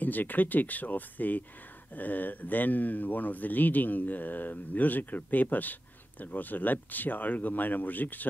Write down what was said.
In the critics of the then one of the leading musical papers, that was the Leipziger Allgemeine.